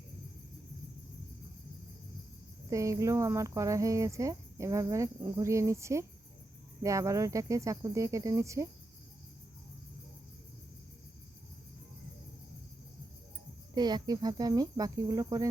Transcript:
তো এগুলোও আমার করা হয়ে গেছে। এভাবে ঘুরিয়ে নিচ্ছি, দিয়ে আবারও এটাকে চাকু দিয়ে কেটে নিচ্ছি। তো একইভাবে আমি বাকিগুলো করে।